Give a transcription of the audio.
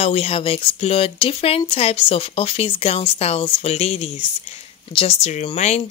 We have explored different types of office gown styles for ladies. Just to remind